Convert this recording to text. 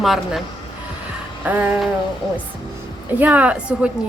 Марне. Ось. Я сьогодні.